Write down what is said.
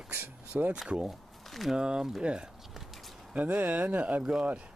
So that's cool. Yeah. And then I've got